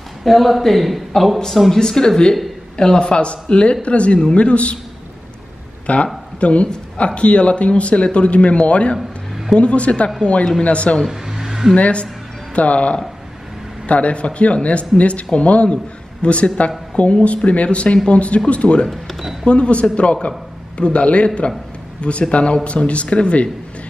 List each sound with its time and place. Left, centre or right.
0.2 s speech: centre
1.8 s speech: left
5.9 s speech: left
11.1 s a sound: centre
11.7 s a man's voice: left
18.9 s speech: centre
19.4 s a man's voice: left
22.3 s speech: left